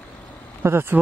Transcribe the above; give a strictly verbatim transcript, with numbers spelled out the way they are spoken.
また。